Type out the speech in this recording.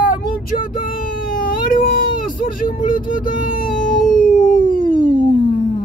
Момчета! Арио! Свърших молитвата!